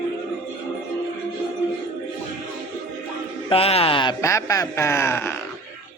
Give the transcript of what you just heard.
Pa, pa, pa, pa.